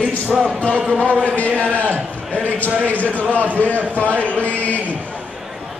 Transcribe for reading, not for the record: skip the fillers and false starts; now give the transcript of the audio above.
He's from Kokomo, Indiana, and he trains at the Lafayette Fight League.